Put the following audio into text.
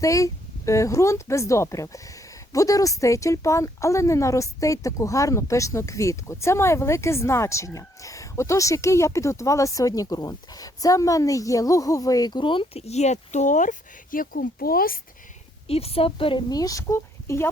Ґрунт без добрив. Буде рости тюльпан, але не наростить таку гарну пишну квітку. Це має велике значення. Отож, який я підготувала сьогодні ґрунт? Це в мене є луговий ґрунт, є торф, є компост і все в переміжку. І я